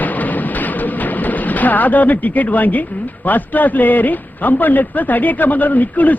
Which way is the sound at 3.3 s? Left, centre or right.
Left.